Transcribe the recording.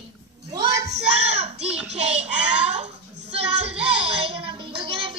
What's up, DKL? So today we're gonna be